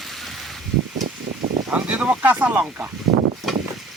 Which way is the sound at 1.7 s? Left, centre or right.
Right.